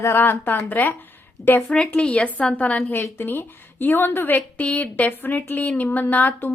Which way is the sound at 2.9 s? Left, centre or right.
Left.